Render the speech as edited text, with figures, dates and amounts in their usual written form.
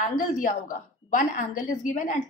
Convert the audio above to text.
Angle दिया होगा, one angle is given and